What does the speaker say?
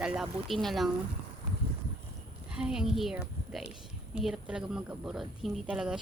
Buti na lang. Ay, ang hirap, guys. Mahirap talaga mag-abroad. Hindi talaga.